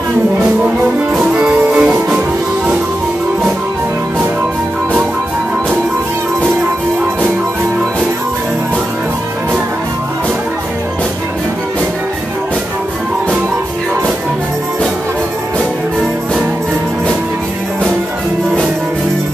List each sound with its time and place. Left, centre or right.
1.3 s music: centre